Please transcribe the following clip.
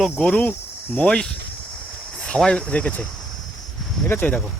গরু মহিষ সবাই রেখেছে, দেখেছো? এই দেখো।